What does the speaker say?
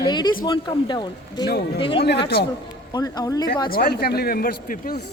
Ladies won't come down. They will No, only the watch top. Only watch. Royal family members, peoples.